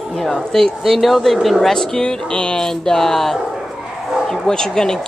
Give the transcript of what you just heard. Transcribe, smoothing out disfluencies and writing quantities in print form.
You know, they know they've been rescued, and what you're going to